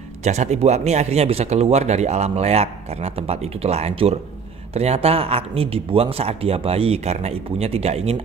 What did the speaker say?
Jasad ibu Agni akhirnya bisa keluar dari alam leak karena tempat itu telah hancur. Ternyata Agni dibuang saat dia bayi karena ibunya tidak ingin.